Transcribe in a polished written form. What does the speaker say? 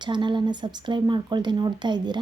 ಚಾನಲನ್ನು ಸಬ್ಸ್ಕ್ರೈಬ್ ಮಾಡ್ಕೊಳ್ದೆ ನೋಡ್ತಾ ಇದ್ದೀರಾ.